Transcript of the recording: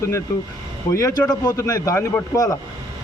పోయే చోట పోతున్నాయి, దాన్ని పట్టుకోవాలా.